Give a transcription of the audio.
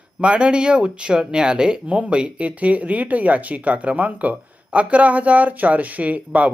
माननीय उच्च न्यायालय, मुंबई येथे रीट याचिका क्रमांक 11452.